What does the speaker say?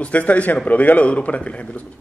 Usted está diciendo, pero dígalo duro para que la gente lo escuche.